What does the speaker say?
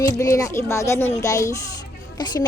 Binibili ng iba, ganun guys. Kasi